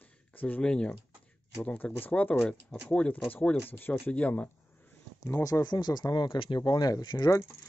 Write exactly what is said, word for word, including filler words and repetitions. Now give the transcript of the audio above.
К сожалению. Вот он как бы схватывает, отходит, расходится, все офигенно. Но свою функцию основную он, конечно, не выполняет. Очень жаль.